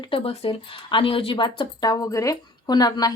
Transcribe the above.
बसेल आणि अजिबात चपटा वगैरे होणार नाही.